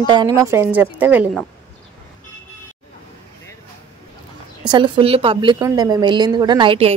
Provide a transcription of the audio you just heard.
ఉంటాయని మా ఫ్రెండ్స్ చెప్తే వెళ్ళినాం. అసలు ఫుల్ పబ్లిక్ ఉండే. మేము వెళ్ళింది కూడా నైట్ 8.